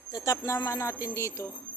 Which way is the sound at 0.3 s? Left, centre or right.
Left.